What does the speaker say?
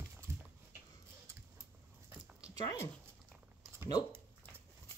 Keep trying. Nope.